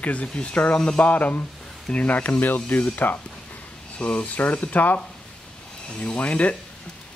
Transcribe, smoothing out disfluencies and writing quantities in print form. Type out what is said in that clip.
Because if you start on the bottom, then you're not going to be able to do the top. So start at the top and you wind it.